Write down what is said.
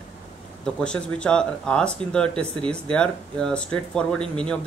The questions which are asked in the test series, they are straightforward in many of